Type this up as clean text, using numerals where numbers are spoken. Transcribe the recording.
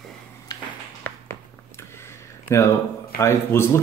Now, I was looking